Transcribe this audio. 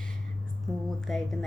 സ്മൂത്തായിട്ട്.